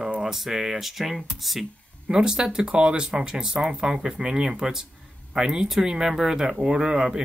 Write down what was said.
So I'll say a string C. Notice that to call this function SOMFUNC with many inputs, I need to remember the order of